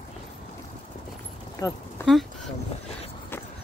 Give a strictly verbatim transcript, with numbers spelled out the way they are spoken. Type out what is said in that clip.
Huh?